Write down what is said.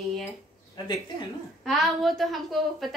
नहीं है। अरे देखते हैं ना। हाँ वो तो हमको पता।